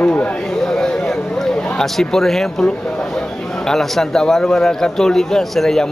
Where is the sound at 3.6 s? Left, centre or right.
Centre.